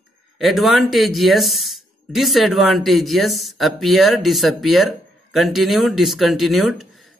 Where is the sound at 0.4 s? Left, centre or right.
Centre.